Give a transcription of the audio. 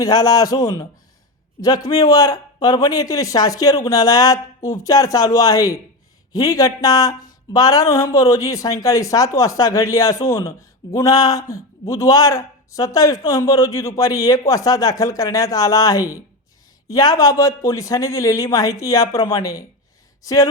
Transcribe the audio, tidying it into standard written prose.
झाला असून जखमीवर परभणी येथील शासकीय रुग्णालयात उपचार चालू आहेत. ही घटना 12 नोव्हेंबर रोजी सायंकाळी 7 वाजता घडली असून गुन्हा बुधवार 27 नोव्हेंबर रोजी दुपारी 1 वाजता दाखल करण्यात आला आहे. याबाबत पोलिसांनी दिलेली माहिती याप्रमाणे. सेलू.